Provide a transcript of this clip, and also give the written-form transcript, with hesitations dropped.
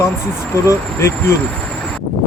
Samsunspor'u bekliyoruz.